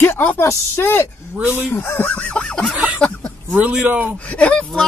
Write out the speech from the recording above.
Get off my shit! Really? Really though? If he